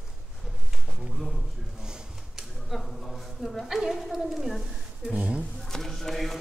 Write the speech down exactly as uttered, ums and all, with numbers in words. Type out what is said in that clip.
O, dobra, a nie, to będę miała. Już. Mhm.